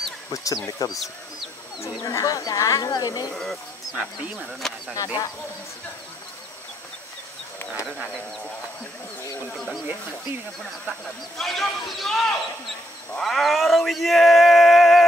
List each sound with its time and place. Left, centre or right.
0.3 s speech: left
0.9 s speech: centre
1.8 s speech: left
3.9 s speech: centre
4.5 s speech: centre
4.9 s speech: left
11.3 s speech: centre